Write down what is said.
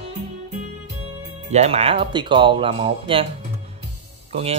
Giải mã optical là một nha. Có nghĩa.